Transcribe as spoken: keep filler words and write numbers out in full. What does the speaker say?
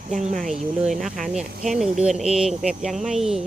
ยังใหม่อยู่เลยนะคะ เนี่ยแค่หนึ่งเดือนเองแบบยังไม่